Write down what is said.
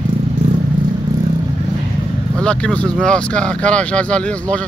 Olha aqui, meus filhos, as acarajás ali, as lojas.